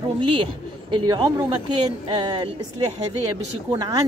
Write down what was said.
مليح اللي عمره ما كان الإصلاح هذايا باش يكون.